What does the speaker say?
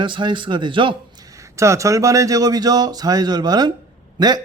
4x가 되죠. 자, 절반의 제곱이죠. 4의 절반은 네,